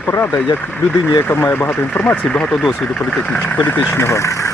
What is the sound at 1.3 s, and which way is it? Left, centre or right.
Speech, left.